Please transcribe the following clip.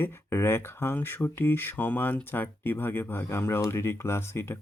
রেখাংশটি সমান চারটি ভাগে ভাগ, আমরা অলরেডি ক্লাসে এটা।